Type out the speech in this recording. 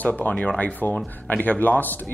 Up on your iPhone and you have lost